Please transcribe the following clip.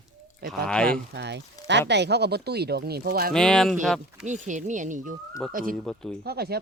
ไป ขาย ปากช่องขาย ตัดได้เขาก็บ่ตุ้ยดอกนี่ เพราะว่า แม่นครับ มีเขตมีอันนี้อยู่ บ่ตุย บ่ตุย เขาก็เสีย